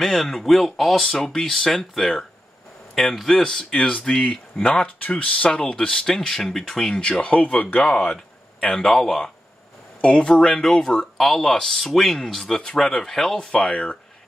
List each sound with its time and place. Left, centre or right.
0.0 s speech: centre
0.9 s speech: centre
3.3 s speech: centre; by 7.8 s left
8.0 s a sound: left
8.7 s speech: centre
10.0 s speech: centre